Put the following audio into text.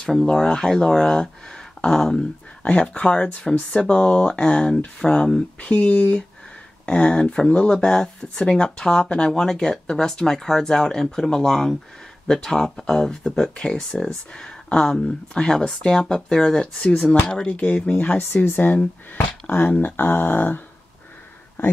From Laura. Hi, Laura. I have cards from Sybil and from P and from Lilibeth sitting up top, and I want to get the rest of my cards out and put them along the top of the bookcases. I have a stamp up there that Susan Laverty gave me. Hi, Susan. And I